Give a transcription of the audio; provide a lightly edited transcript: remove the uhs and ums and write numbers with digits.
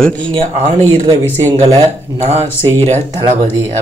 நீங்கள் ஆணையிடுற விஷயங்களை நான் செய்கிற தளபதி.